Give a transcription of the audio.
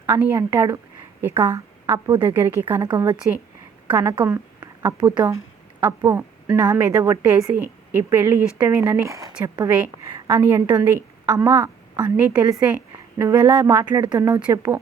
అని అంటాడు. ఇక అప్పు దగ్గరికి కనకం వచ్చి కనకం అప్పుతో, అప్పు నా మీద ఒట్టేసి ఈ పెళ్ళి ఇష్టమేనని చెప్పవే అని అంటుంది. అమ్మా అన్నీ తెలిసే నువ్వెలా మాట్లాడుతున్నావు చెప్పు.